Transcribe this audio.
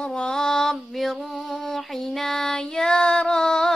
رب روحنا يا.